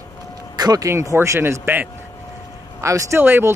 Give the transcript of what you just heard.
cooking portion is bent. I was still able